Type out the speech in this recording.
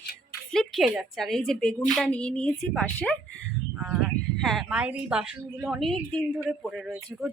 Slip খেয়ে যাচ্ছে। আর এই যে বেগুনটা নিয়ে নিয়েছি পাশে। আর হ্যাঁ, মায়ের এই বাসনগুলো অনেক দিন ধরে পড়ে রয়েছে গো।